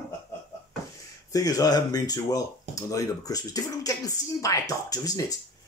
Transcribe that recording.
Thing is, I haven't been too well on the lead up to Christmas. Difficult getting seen by a doctor, isn't it?